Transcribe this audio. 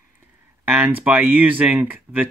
And by using the